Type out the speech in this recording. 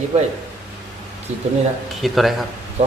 ขีดไว้ ขีดตัวนี้แหละ ขีดตัวใดครับ